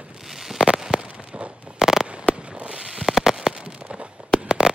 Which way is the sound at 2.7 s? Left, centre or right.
Centre.